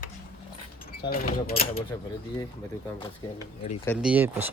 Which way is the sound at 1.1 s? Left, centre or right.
Left.